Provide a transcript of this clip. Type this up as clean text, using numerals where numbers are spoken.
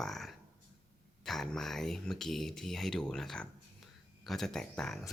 ฐานไม้เมื่อกี้ที่ให้ดูนะครับ ก็จะแตกต่าง